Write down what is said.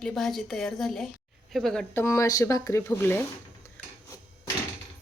आपली भाजी तयार झाली आहे. हे बघा, टम्म अशी भाकरी फुगले.